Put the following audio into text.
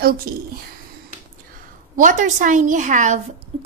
Okay. Water sign, you have